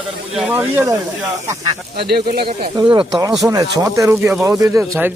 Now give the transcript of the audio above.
તો મિત્રો, 376 રૂપિયા ભાવ થયો છે સાહેબ.